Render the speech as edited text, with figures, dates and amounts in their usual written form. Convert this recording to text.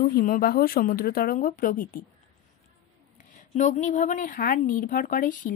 হিমবাহ, সমুদ্র তরঙ্গ প্রভৃতি। নগ্নিভবনের হার নির্ভর করে